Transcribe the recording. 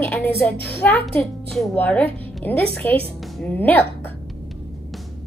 And is attracted to water, in this case, milk.